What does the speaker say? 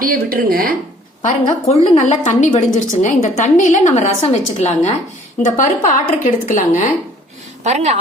அப்படியே விட்டுருங்க. பாருங்க, கொள்ளு நல்லா தண்ணி வடிஞ்சிருச்சுங்க. இந்த தண்ணியில நம்ம ரசம் வச்சுக்கலாங்க. இந்த பருப்பை ஆட்டுறக்கு எடுத்துக்கலாங்க. பாருங்க,